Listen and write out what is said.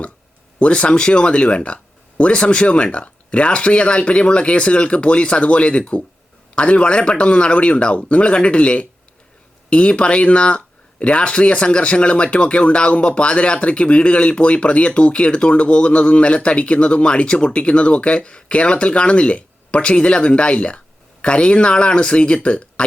ഒരു സംശയവും അതിൽ വേണ്ട, ഒരു സംശയവും വേണ്ട. രാഷ്ട്രീയ താല്പര്യമുള്ള കേസുകൾക്ക് പോലീസ് അതുപോലെ നിൽക്കൂ. അതിൽ വളരെ പെട്ടെന്ന് നടപടിയുണ്ടാവും. നിങ്ങൾ കണ്ടിട്ടില്ലേ, ഈ പറയുന്ന രാഷ്ട്രീയ സംഘർഷങ്ങളും മറ്റുമൊക്കെ ഉണ്ടാകുമ്പോൾ പാതിരാത്രിക്ക് വീടുകളിൽ പോയി പ്രതിയെ തൂക്കിയെടുത്തുകൊണ്ട് പോകുന്നതും നിലത്തടിക്കുന്നതും അടിച്ചു പൊട്ടിക്കുന്നതുമൊക്കെ കേരളത്തിൽ കാണുന്നില്ലേ? പക്ഷേ ഇതിലതുണ്ടായില്ല. കരയുന്ന ആളാണ് ശ്രീജിത്ത്.